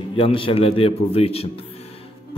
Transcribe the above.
Yanlış yerlerde yapıldığı için.